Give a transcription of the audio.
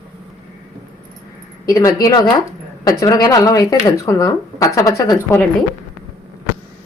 ఇది మగ్గిలోగా పచ్చిమిరపకాయలు అల్లం అయితే దంచుకుందాం. పచ్చపచ్చ దంచుకోవాలండి.